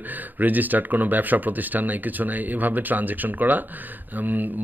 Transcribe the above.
Registered কোনো ব্যবসা প্রতিষ্ঠান নাই, কিছু নাই, এভাবে ট্রানজেকশন করা।